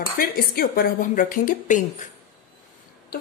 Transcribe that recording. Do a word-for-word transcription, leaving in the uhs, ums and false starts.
और फिर इसके ऊपर अब हम रखेंगे पिंक। तो।